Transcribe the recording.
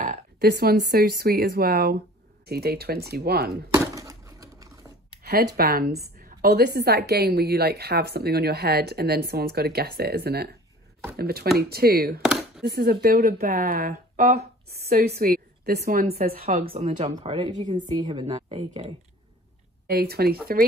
This one's so sweet as well. Day 21. Headbands. Oh, this is that game where you like have something on your head and then someone's got to guess it, isn't it? Number 22. This is a Build-A-Bear. Oh, so sweet. This one says hugs on the jumper. I don't know if you can see him in there. There you go. Day 23.